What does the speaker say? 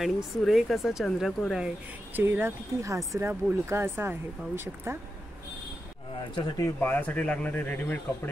आणि सुरेख असा चंद्रकोर आहे. चेहरा किती हासरा बोलका असा आहे, पाहू शकता. याच्यासाठी बाळासाठी लागणारे रेडीमेड कपडे.